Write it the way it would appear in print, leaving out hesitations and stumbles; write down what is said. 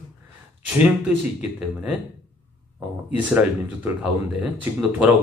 주님 뜻이 있기 때문에 이스라엘 민족들 가운데 지금도 돌아오고.